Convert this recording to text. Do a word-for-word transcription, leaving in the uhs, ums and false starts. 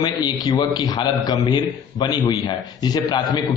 में एक युवक की हालत गंभीर बनी हुई है, जिसे प्राथमिक।